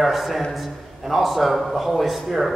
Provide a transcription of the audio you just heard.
Our sins, and also the Holy Spirit.